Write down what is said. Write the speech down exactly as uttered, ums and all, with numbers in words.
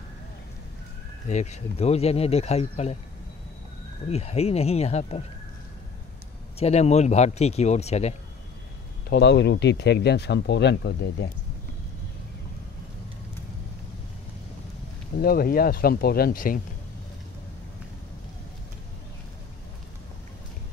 एक से दो जने दिखाई पड़े, कोई है ही नहीं यहाँ पर। चले मूल भारती की ओर चले, थोड़ा वो रोटी फेंक दें, संपूर्ण को दे दें। लो भैया संपूर्ण सिंह।